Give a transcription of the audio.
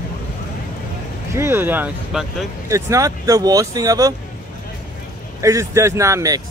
Sweeter than expected. It's not the worst thing ever. It just does not mix.